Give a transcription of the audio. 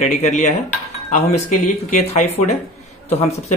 Ready कर लिया है। अब हम इसके लिए, क्योंकि ये थाई फूड है, तो हम सबसे